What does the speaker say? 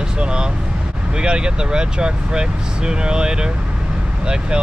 This one off. We gotta get the red truck fixed sooner or later. That